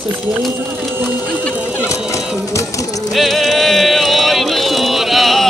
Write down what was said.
Sa svojom zaprugom isto tako člankom gospodara.